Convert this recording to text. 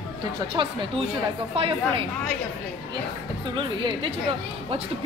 That's a chasme. Those like a fire flame. Fire flame. Yes, absolutely. Yeah, that's the what's the.